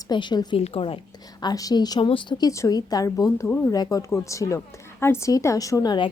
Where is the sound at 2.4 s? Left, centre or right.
Left.